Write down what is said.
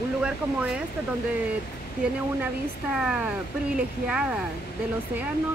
Un lugar como este, donde tiene una vista privilegiada del océano.